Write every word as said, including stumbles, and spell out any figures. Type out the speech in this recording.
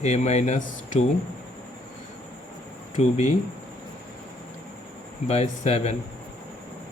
A minus two two B by seven.